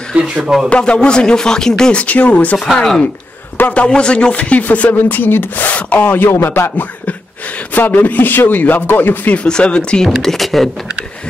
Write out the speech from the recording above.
Did trip over. Bruv, that wasn't your fucking disc. Chill, it's a prank. Bruv, that wasn't your FIFA 17. You. Oh, yo, my back. Fam, let me show you. I've got your FIFA 17, you dickhead.